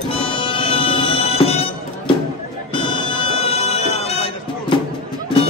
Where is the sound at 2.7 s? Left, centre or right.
Centre.